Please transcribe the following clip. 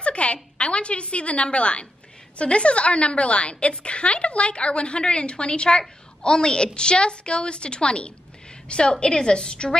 It's okay, I want you to see the number line. So this is our number line. It's kind of like our 120 chart, only it just goes to 20. So it is a straight